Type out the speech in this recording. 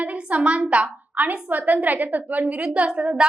समानता आणि स्वातंत्र्याच्या तत्वांविरुद्ध असल्याचा.